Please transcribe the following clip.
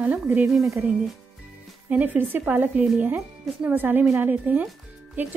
हम ग्रेवी में करेंगे। मैंने फिर से पालक ले लिया है, इसमें मसाले मिला लेते हैं। 1